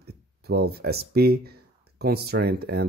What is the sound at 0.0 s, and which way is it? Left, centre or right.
Speech, right.